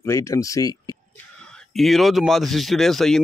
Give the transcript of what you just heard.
Wait and see. ఈరోజు మాది 60 days అయ్యింది.